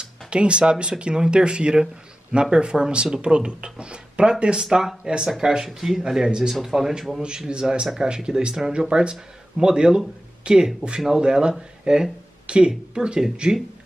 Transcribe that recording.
Quem sabe isso aqui não interfira na performance do produto. Para testar essa caixa aqui, aliás, esse alto-falante, vamos utilizar essa caixa aqui da Estranho Audio Parts, modelo Q. O final dela é Q. Por quê? De